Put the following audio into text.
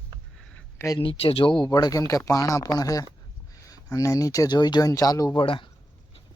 કઈ નીચે જોવું પડે, કેમ કે પાણા પણ છે અને નીચે જોઈ જોઈને ચાલવું પડે.